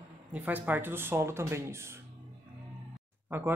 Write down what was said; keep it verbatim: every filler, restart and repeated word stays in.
E faz parte do solo também isso. Agora